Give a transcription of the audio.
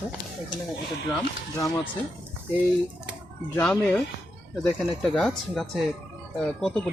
এখানে একটা ড্রাম আছে। এই ড্রামে দেখেন একটা গাছ, গাছে কতগুলি।